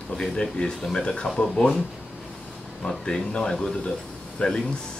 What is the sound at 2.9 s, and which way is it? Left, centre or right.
Speech, centre.